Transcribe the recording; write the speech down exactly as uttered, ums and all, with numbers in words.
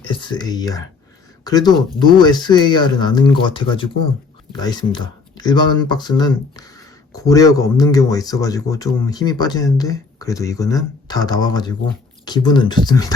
SAR. 그래도 no 에스에이알은 아닌 것 같아가지고 nice입니다. 일반 박스는 고rare가 없는 경우가 있어가지고 조금 힘이 빠지는데 그래도 이거는 다 나와가지고 기분은 좋습니다.